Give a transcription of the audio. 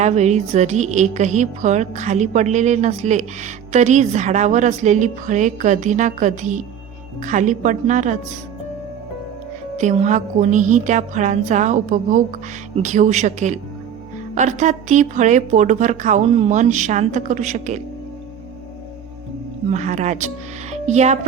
त्यावेळी जरी एकही फळ खाली पडलेले नसले तरी झाडावर असलेली फळे कधी ना कधी खाली पडणारच. तेव्हा कोणीही त्या फळांचा उपभोग घेऊ शकेल, अर्थात ती फळे पोटभर खाऊन मन शांत करू शकेल. महाराज, या.